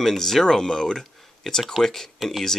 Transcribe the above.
In zero mode, it's a quick and easy.